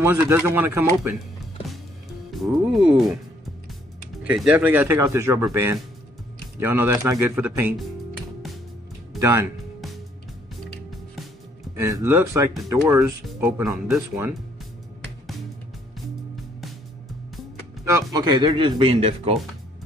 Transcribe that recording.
Ones that doesn't want to come open. Ooh. Okay, definitely got to take off this rubber band. Y'all know that's not good for the paint. Done. And it looks like the doors open on this one. Oh, okay, they're just being difficult.